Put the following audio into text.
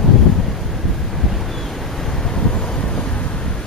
(no speech)